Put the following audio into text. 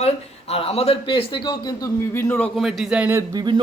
আর আমাদের পেজ থেকেও কিন্তু বিভিন্ন রকমের ডিজাইনের বিভিন্ন।